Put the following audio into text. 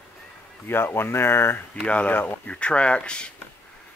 You got one there. You got your tracks.